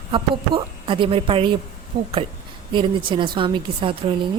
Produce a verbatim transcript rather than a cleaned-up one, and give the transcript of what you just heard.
அப்பப்போ அதே மாதிரி பழைய பூக்கள் இருந்துச்சுன்னா சுவாமிக்கு சாத்துறோம் இல்லைங்களா?